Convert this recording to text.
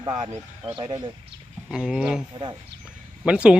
บาทนี่ไปได้เลย อืม ใช้ได้ มันสูง